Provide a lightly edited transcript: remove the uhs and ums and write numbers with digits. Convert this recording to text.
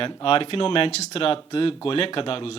Arif'in o Manchester'a attığı gole kadar